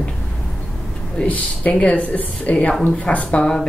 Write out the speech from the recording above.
Ich denke, es ist ja unfassbar.